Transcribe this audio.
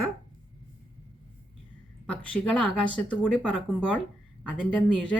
പക്ഷികൾ ആകാശത്തുകൂടി പറക്കുമ്പോൾ അതിന്റെ നിഴൽ.